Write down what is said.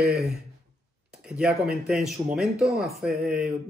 Que ya comenté en su momento, hace